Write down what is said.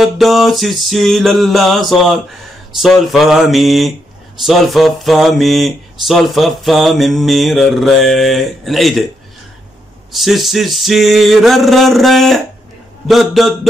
دو سي سي لا لا صول صول فا مي صول فا فا مي صول فا فا مي مي ري ري. نعيده: سي سي سي ري ري ري دو دو.